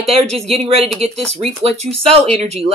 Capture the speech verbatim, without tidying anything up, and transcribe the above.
They're just getting ready to get this reap what you sow energy.